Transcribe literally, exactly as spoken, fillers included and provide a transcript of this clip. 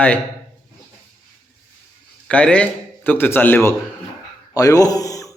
काय काय रे, तो ते चालले बघ. अयो.